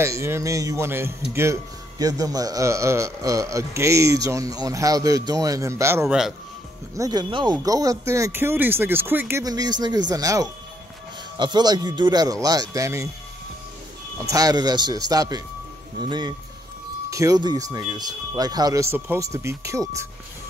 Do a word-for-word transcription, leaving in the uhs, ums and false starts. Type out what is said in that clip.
You know what I mean? You wanna give, give them a, a, a, a, a gauge on, on how they're doing in battle rap. Nigga, no. Go out there and kill these niggas. Quit giving these niggas an out. I feel like you do that a lot, Danny. I'm tired of that shit. Stop it. You know what I mean? Kill these niggas like how they're supposed to be killed.